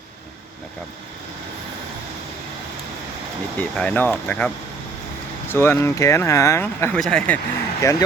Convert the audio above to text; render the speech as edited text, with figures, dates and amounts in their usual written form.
นะครับ มิติภายนอกนะครับ ส่วนแขนหาง ไม่ใช่ แขนย